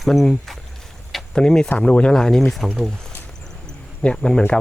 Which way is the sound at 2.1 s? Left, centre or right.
Centre.